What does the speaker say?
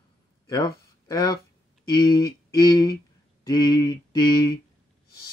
F, F, E, E, D, D,